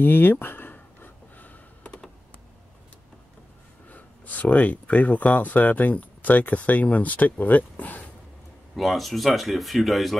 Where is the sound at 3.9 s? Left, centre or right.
Left.